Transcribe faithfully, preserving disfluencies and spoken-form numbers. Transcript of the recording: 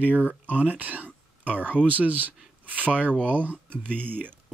On it, our hoses, firewall, the